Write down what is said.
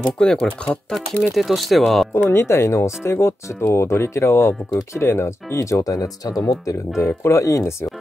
僕ね、これ買った決め手としては、この2体のステゴッチとドリケラは僕綺麗ないい状態のやつちゃんと持ってるんで、これはいいんですよ。